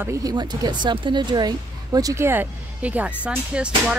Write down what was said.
He went to get something to drink. What'd you get? He got Sunkist water.